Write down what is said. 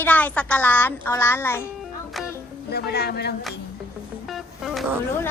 ได้สักร้าน เอาร้านอะไร เลือกไม่ได้ไม่ต้องกิน รู้.